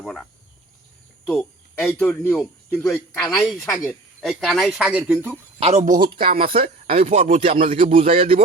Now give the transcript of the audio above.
না। তো এই তো নিয়ম। কিন্তু এই কানাই শাকের কিন্তু আরও বহুত কাম আছে, আমি পরবর্তী আপনাদেরকে বুঝাইয়া দিব।